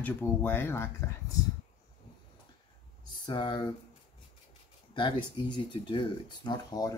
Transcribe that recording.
Way like that. So that is easy to do. It's not hard.